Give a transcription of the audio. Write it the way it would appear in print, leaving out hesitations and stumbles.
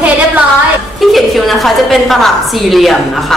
เคเรียบร้อย ที่เขียนคิ้วนะคะจะเป็นตลับสี่เหลี่ยมนะคะ